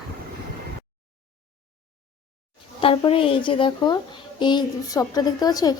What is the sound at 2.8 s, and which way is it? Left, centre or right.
A woman's voice, left.